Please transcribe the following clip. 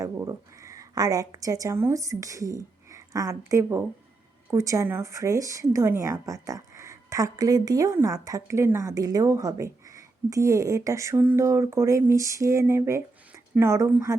গুঁড়ো আর 1 চা চামচ ঘি। আর দেব কুচানো ফ্রেশ ধনিয়া পাতা, থাকলে দিও, না থাকলে না দিলেও হবে। দিয়ে এটা সুন্দর করে মিশিয়ে নেবে নরম হাতে।